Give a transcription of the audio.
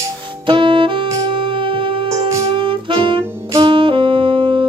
(no speech)